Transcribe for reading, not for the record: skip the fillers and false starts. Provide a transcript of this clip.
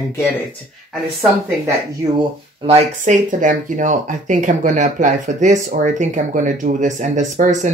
Get it. And it's something that you like say to them, you know, I think I'm going to apply for this, or I think I'm going to do this. And this person